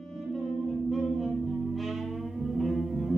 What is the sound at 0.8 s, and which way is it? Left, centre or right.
Music, centre.